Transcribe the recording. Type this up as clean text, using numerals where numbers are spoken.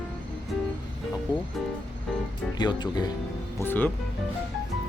하고 rear 쪽의 모습.